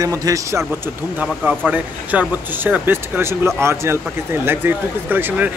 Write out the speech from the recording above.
মধ্যে সর্বোচ্চ ধুমধামাকা অফারে সর্বোচ্চ সেরা বেস্ট কালেকশনগুলো original Pakistani luxury two piece কালেকশনের।